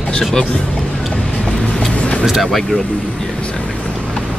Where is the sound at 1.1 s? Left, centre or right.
Centre.